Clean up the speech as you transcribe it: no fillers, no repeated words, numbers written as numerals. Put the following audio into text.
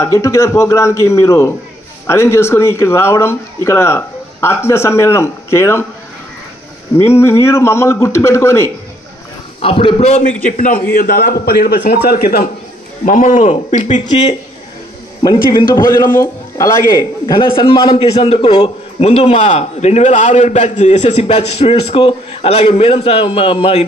Get together ప్రోగ్రామ్కి మీరు arrange చేసుకొని ఇక్కడ రావడం, ఇక్కడ ఆత్మీయ సమ్మేళనం చేయడం, మీరు మమ్మల్ని గుర్తుపెట్టుకొని అప్పుడు ఎప్పుడో మీకు చెప్పినాం, ఈ దాదాపు 17 సంవత్సరాల క్రితం మమ్మల్ని పిలిపించి మంచి విందు భోజనము అలాగే ఘన సన్మానం చేసినందుకు ముందు మా 2006-7 batch SSC batch స్టూడెంట్స్కు, అలాగే మేడం మా.